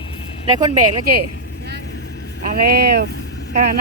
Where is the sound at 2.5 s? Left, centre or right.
Right.